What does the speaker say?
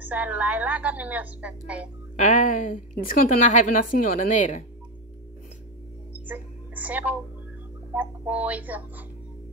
Celular e larga nos meus pés. É, descontando a raiva na senhora, né? Era? Seu coisa.